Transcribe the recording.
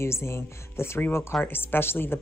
Using the 3-wheel cart, especially the